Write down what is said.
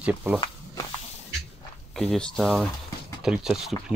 Teplo, keď je stále 30 stupňov.